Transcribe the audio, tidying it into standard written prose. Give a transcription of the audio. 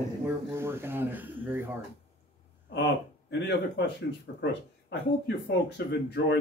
We're working on it very hard. Any other questions for Chris? I hope you folks have enjoyed.